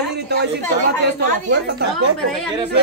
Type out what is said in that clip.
Y te va a decir, tómate esto a la fuerza tampoco.